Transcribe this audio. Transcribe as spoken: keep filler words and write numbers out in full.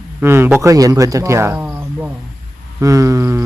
อืมบ่เคยเห็นเพิ่นจักเที่ย บ่บ่ อืม